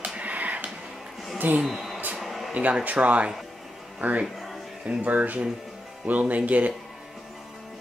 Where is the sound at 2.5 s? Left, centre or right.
Right.